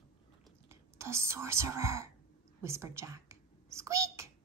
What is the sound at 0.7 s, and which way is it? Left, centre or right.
A child's voice, centre.